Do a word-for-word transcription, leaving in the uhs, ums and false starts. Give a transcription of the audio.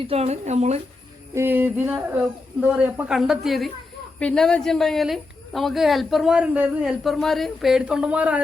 ാണ് നമ്മൾ ഇതിനെ ഏഹ്, എന്താ പറയുക, ഇപ്പം കണ്ടെത്തിയത്. പിന്നെന്ന് വെച്ചിട്ടുണ്ടെങ്കിൽ നമുക്ക് ഹെൽപ്പർമാരുണ്ടായിരുന്നു. ഹെൽപ്പർമാർ പേടിത്തൊണ്ടന്മാരായ.